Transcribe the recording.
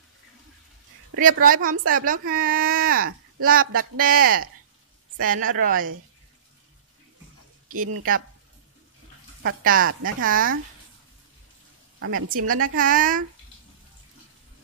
เรียบร้อยพร้อมเสิร์ฟแล้วค่ะ ลาบดักแด้ แสนอร่อย กินกับ ผักกาดนะคะ ป้าแหม่มชิมแล้วนะคะ